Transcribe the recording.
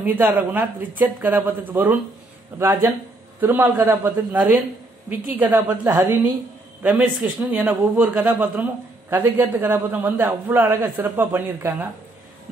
மீதா Raghunath, Richard கதாபாத்திரத்தில் வருண் ராஜன், திருமால் கதாபாத்திரத்தில் நரேன், விக்கி கதாபாத்திரத்தில் ஹரிணி, ரமேஷ் கிருஷ்ணன் என ஒவ்வொரு கதாபாத்திரமும் கதைக்கேற்ற கதாபாத்திரம் வந்து அவ்வளோ அழகாக சிறப்பாக பண்ணியிருக்காங்க.